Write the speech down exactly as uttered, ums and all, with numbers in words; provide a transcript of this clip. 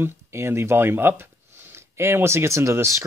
And the volume up. And once it gets into this screen,